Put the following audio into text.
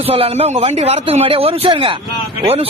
சொல்லாலுமே உங்க வண்டி வரதுக்கு முன்னாடியே ஒரு நிமிஷம் இருங்க, ஒரு நிமிஷம்.